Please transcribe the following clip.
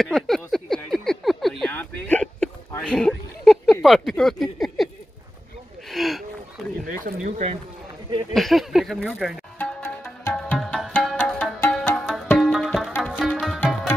मेरे दोस्त की गाड़ी और यहाँ पे पार्टी हो रही है। पार्टी हो रही है। Make some new tent. Make some new tent.